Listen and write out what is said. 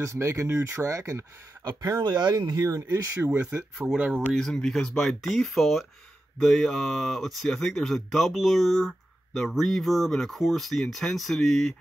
Just make a new track, and apparently I didn't hear an issue with it for whatever reason, because by default, the let's see, I think there's a doubler, the reverb, and of course the intensity.